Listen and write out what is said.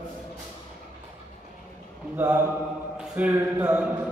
The filter.